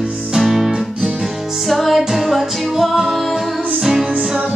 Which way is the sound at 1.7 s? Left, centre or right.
Centre.